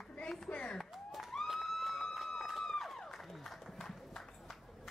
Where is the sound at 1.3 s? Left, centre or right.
Centre.